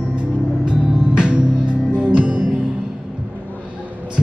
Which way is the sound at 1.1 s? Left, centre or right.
Right.